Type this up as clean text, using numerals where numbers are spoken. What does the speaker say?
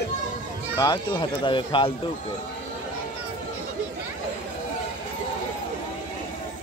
का तू हंसत हवे फालतू के?